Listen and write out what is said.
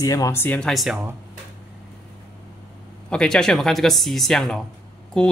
哦，cm 太小了。OK，接下去我们看这个 C 项咯。